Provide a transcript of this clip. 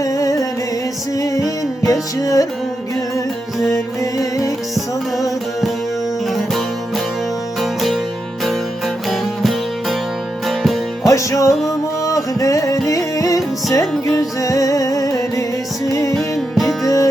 Güzelisin, geçer bu güzellik sana da. Aşalım ah lelim, sen güzelisin, gider.